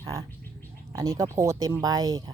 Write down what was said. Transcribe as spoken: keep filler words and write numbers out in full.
ค่ะ อันนี้ก็โพเต็มใบค่ะ